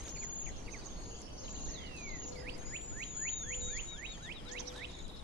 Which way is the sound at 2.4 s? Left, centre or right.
Right.